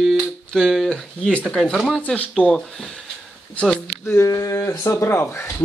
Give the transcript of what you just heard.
Есть такая информация, что собрав